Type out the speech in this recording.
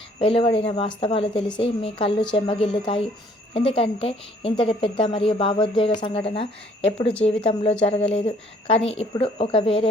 వెలువడిన వాస్తవాలు తెలిసి మీ కళ్ళు చెమ్మగిల్లుతాయి. ఎందుకంటే ఇంతటి పెద్ద మరియు భావోద్వేగ సంఘటన ఎప్పుడు జీవితంలో జరగలేదు. కానీ ఇప్పుడు ఒక వేరే.